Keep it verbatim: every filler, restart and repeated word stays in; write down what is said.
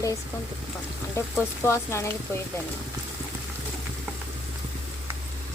వేసుకొని తిప్పుకోండి, అంటే పసుపు వాసన అనేది పోయిద్ది అనమాట.